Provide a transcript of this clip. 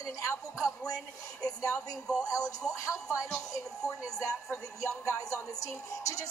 An Apple Cup win is now being bowl eligible. How vital and important is that for the young guys on this team to just